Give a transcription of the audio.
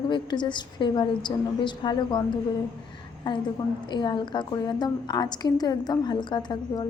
একটু জাস্ট ফ্লেভারের জন্য, বেশ ভালো গন্ধ বেরোয়। আর এই দেখুন, এই হালকা করে একদম আঁচ কিন্তু একদম হালকা থাকবে।